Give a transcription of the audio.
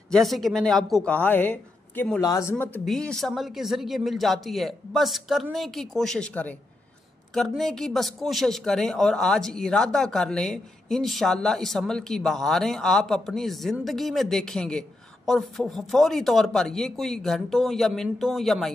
जैसे कि मैंने आपको कहा है कि मुलाजमत भी इस अमल के ज़रिए मिल जाती है। बस करने की कोशिश करें, करने की बस कोशिश करें और आज इरादा कर लें, इंशाअल्लाह इस अमल की बहारें आप अपनी ज़िंदगी में देखेंगे। और फौरी तौर पर ये कोई घंटों या मिनटों या महीनों।